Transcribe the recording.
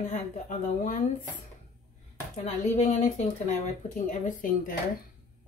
I had the other ones. We're not leaving anything tonight. We're putting everything there.